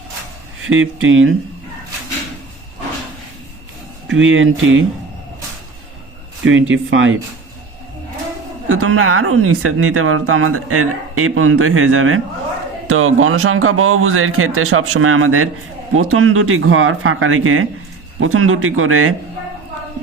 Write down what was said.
15, 20, 25। তো তোমরা আরও নিতে পারো, তো আমাদের এই পর্যন্তই হয়ে যাবে। তো গণসংখ্যা বহুভুজের ক্ষেত্রে সবসময় আমাদের প্রথম দুটি ঘর ফাঁকা রেখে প্রথম দুটি করে।